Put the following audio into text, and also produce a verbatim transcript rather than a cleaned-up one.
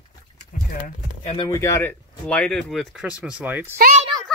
Okay. And then we got it lighted with Christmas lights. Hey, don't